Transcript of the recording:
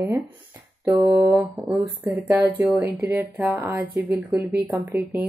हैं। तो उस घर का जो इंटीरियर था आज बिल्कुल भी कंप्लीट नहीं।